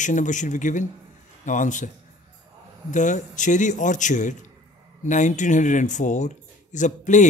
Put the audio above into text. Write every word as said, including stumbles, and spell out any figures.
Number should be given. Now answer. The Cherry Orchard, nineteen hundred four, is a play.